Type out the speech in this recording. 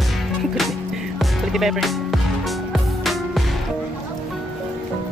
Kulit ni Pepper.